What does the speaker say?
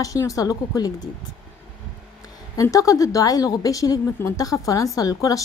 عشان يوصل لكم كل جديد. انتقدت دعاء الغباشي نجمة منتخب فرنسا للكرة.